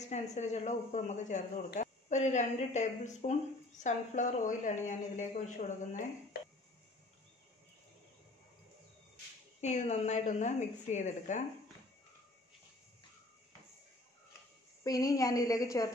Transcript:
അനുസരിച്ചുള്ള ഉപ്പ് നമുക്ക് ചേർത്ത് കൊടുക്കാം. ഒരു 2 table spoon sunflower ഓയിലാണ് ഞാൻ ഇതിലേക്ക് ഒഴിച്ചു കൊടുക്കുന്നത്. ഇത് നന്നായിട്ടൊന്ന് മിക്സ് ചെയ്തെടുക്കാം. അപ്പോൾ ഇനി ഞാൻ ഇതിലേക്ക് ചേർത്ത്